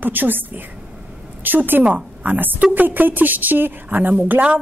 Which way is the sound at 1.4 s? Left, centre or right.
Right.